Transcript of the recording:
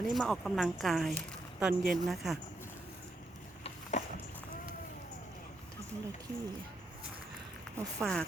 นี่มาออกกำลังกายตอนเย็นนะคะ ทำหน้าที่ มาฝาก